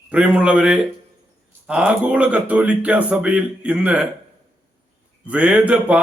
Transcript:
പ്രിയമുള്ളവരെ, ആഗോള കത്തോലിക്ക സഭയിൽ ഇന്ന് വേദ.